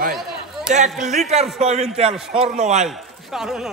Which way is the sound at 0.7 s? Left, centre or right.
Right.